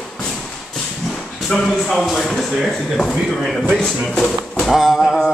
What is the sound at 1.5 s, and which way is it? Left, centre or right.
Speech, centre.